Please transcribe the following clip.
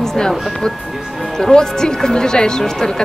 Не знаю, как вот родственника ближайшего, что ли.